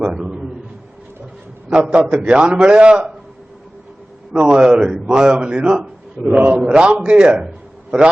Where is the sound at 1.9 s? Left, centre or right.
Centre.